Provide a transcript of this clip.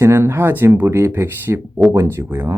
위치는 하진부리 115번지고요.